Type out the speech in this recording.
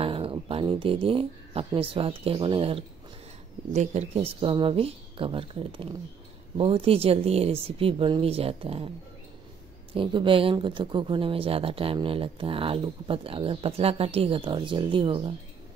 पानी दे दिए अपने स्वाद के अकॉर्डिंग, अगर दे करके इसको हम अभी कवर कर देंगे। बहुत ही जल्दी ये रेसिपी बन भी जाता है, क्योंकि बैगन को तो कुक होने में ज़्यादा टाइम नहीं लगता है। आलू को अगर पतला काटिएगा तो और जल्दी होगा।